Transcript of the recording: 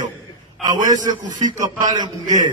Aweze kufika pale bungeni.